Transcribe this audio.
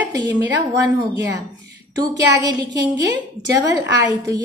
तो ये मेरा 1 हो गया। 2 के आगे लिखेंगे डबल आई, तो ये।